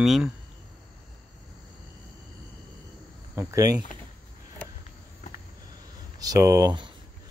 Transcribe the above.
Mean? Okay. So.